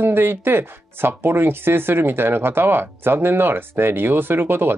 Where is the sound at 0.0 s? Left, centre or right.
Right.